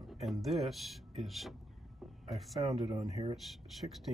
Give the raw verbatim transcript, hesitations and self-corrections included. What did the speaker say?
And this is, I found it on here, it's sixteen.